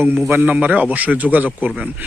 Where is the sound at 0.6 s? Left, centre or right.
Right.